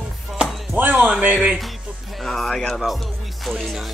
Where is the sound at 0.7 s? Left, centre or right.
Right.